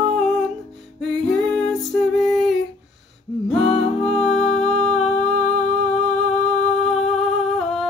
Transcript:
We used to be mine.